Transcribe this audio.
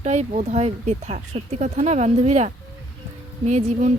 বোধ হয় বৃথা। সত্যি কথা না বান্ধবীরা? মেয়ে জীবন।